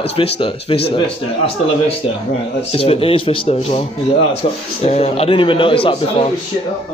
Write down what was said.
It's Vista. It's Vista. Is it Vista? Hasta la Vista. Right. It is Vista as well. Is it? Oh, it's got. Yeah, I didn't even notice that before.